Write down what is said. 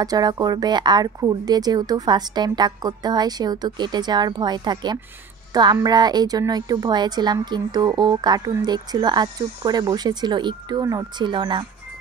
নড়াচড়া করবে, আর খুর দিয়ে যেহেতু ফার্স্ট টাইম টাক করতে হয় সেহেতু কেটে যাওয়ার ভয় থাকে। তো আমরা এই জন্য একটু ভয়ে ছিলাম, কিন্তু ও কার্টুন দেখছিল আর চুপ করে বসেছিল, একটুও নড়ছিল না।